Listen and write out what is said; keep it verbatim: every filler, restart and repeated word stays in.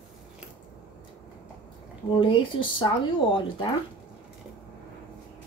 O leite, o sal e o óleo, tá?